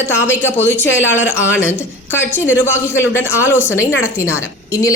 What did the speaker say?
தவெக பொதுச் செயலாளர் ஆனந்த் கட்சி நிர்வாகிகளுடன் ஆலோசனை நடத்தினார்.